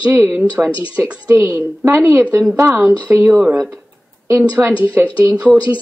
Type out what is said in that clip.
June 2016, many of them bound for Europe. In 2015, 40.